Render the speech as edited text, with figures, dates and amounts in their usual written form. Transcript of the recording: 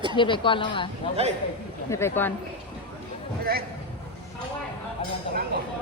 เฮ็ดไปก่อนแล้วอ่ะ เฮ็ดไปก่อน